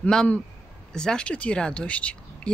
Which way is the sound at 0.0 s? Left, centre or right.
Centre.